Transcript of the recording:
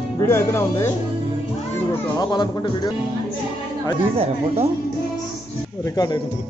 Video అయితేనే ఉంది. ఇది కొట్టు. ఆపాలనుకుంటే వీడియో తీసారా ఫోటో? రికార్డ్ అవుతుంటుంది.